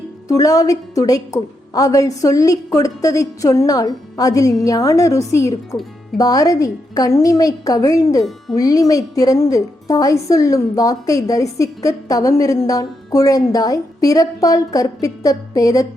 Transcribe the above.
துளாவித் துடைக்கும். அவள் சொல்லிக் கொடுத்ததைச் சொன்னால் அதில் ஞான ருசி இருக்கும். பாரதி கண்ணிமை கவிழ்ந்து உள்ளிமை திறந்து தாய் சொல்லும் வாக்கை தரிசிக்க தவமிருந்தான். குழந்தாய், பிறப்பால் கற்பித்த பேதத்தை.